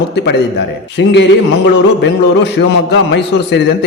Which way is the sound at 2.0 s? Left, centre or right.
Left.